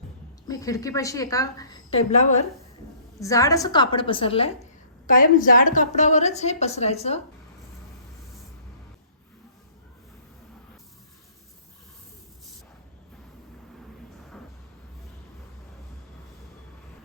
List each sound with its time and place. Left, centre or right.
0.4 s a woman's voice: centre
3.2 s a woman's voice: centre
14.3 s vehicle: centre